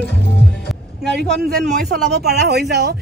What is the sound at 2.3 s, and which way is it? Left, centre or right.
Speech, right.